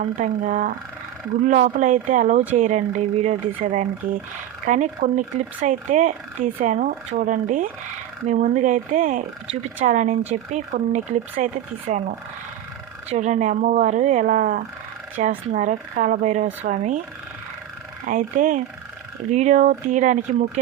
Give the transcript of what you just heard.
ప్రశాంతంగా గుడి లోపల అయితే అలౌ చేయరండి వీడియో తీసేదానికి, కానీ కొన్ని క్లిప్స్ అయితే తీశాను చూడండి. మీ ముందుగా అయితే చూపించాలని చెప్పి కొన్ని క్లిప్స్ అయితే తీశాను చూడండి. అమ్మవారు ఎలా చేస్తున్నారో కాలభైరవ స్వామి. అయితే వీడియో తీయడానికి ముఖ్య.